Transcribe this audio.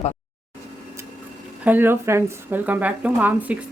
Hello friends, welcome back to Mom 6.